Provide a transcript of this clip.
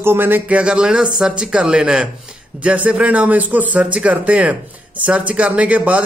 को मैंने क्या कर लेना, सर्च कर लेना है। जैसे फ्रेंड हम इसको सर्च करते हैं, सर्च करने के बाद।